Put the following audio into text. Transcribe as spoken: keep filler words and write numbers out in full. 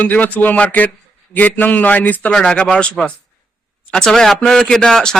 Super market, gate নং নয়, নিচতলা, ঢাকা বারোশো পাঁচ। আচ্ছা ভাই, আপনারা কি এটা?